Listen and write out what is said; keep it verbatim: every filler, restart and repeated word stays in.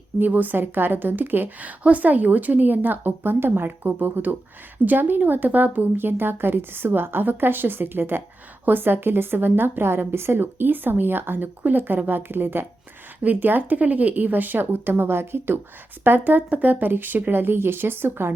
ನೀವು ಸರ್ಕಾರದೊಂದಿಗೆ ಹೊಸ ಯೋಜನೆಯನ್ನ ಒಪ್ಪಂದ ಮಾಡ್ಕೋಬಹುದು. ಜಮೀನು ಅಥವಾ ಭೂಮಿಯನ್ನ ಖರೀದಿಸುವ ಅವಕಾಶ ಸಿಗಲಿದೆ. ಹೊಸ ಕೆಲಸವನ್ನ ಪ್ರಾರಂಭಿಸಲು ಈ ಸಮಯ ಅನುಕೂಲಕರವಾಗಿರಲಿದೆ. ವಿದ್ಯಾರ್ಥಿಗಳಿಗೆ ಈ ವರ್ಷ ಉತ್ತಮವಾಗಿದ್ದು, ಸ್ಪರ್ಧಾತ್ಮಕ ಪರೀಕ್ಷೆಗಳಲ್ಲಿ ಯಶಸ್ಸು ಕಾಣುವ.